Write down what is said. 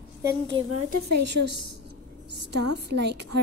Then give her the facial stuff like her.